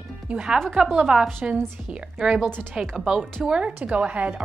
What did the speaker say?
You have a couple of options here. You're able to take a boat tour to go ahead